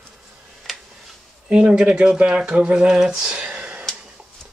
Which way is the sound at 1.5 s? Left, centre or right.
Centre.